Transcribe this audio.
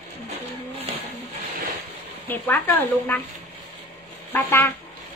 Đẹp quá trời luôn đây. Bata.